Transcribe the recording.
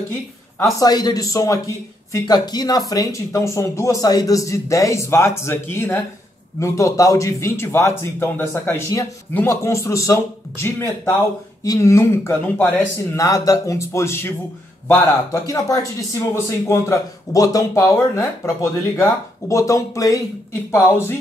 Aqui, a saída de som aqui fica aqui na frente, então são duas saídas de 10 watts aqui, né? No total de 20 watts, então, dessa caixinha, numa construção de metal e nunca, não parece nada um dispositivo barato. Aqui na parte de cima você encontra o botão Power, né, para poder ligar, o botão Play e Pause.